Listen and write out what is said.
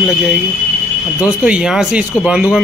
लग जाएगी। अब दोस्तों यहाँ से इसको बांधूंगा।